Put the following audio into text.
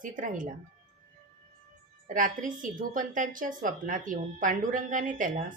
राहिला. रात्री सिधोपंतांच्या स्वप्नात येऊन पांडुरंगाने त्याला.